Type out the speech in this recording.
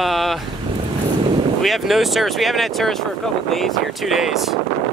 We have no service. We haven't had service for a couple days here, 2 days.